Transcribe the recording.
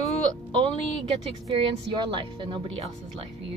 You only get to experience your life and nobody else's life.